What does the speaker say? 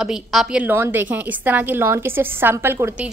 अभी आप ये लॉन देखें, इस तरह की लॉन की सिर्फ सैंपल कुर्ती।